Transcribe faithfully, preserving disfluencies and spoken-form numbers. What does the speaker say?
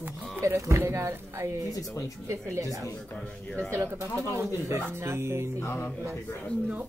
Pero es ilegal, eh, Please explain to me. Es ilegal. Desde lo que pasó con los nazis y No.